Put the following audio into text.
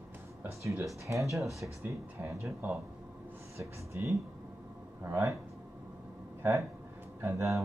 Let's do this. Tangent of 60, tangent of 60, all right? Okay, and then